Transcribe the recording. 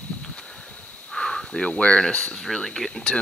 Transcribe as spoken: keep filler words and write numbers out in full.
The awareness is really getting to